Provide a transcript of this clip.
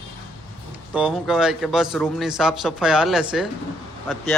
તો શું કહેવાય કે બસ રૂમની સાફ સફાઈ હાલે છે અત્યારે.